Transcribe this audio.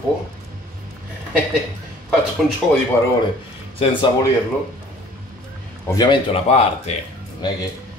Ho fatto un gioco di parole senza volerlo. Ovviamente una parte, non è che.